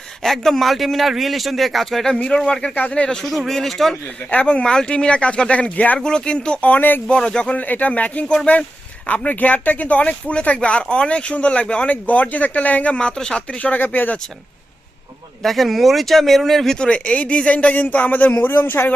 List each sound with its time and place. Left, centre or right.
0.2 s a man's voice: centre
2.1 s speech: centre
3.2 s a man's voice: centre
4.3 s speech: left
6.0 s speech: centre; by 7.0 s left
7.2 s speech: centre
7.5 s speech: left
11.9 s speech: left
13.7 s speech: left
15.4 s a man's voice: centre
16.7 s speech: centre; by 18.9 s left